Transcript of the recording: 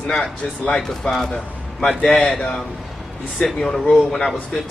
Not just like a father. My dad, he sent me on the road when I was 15.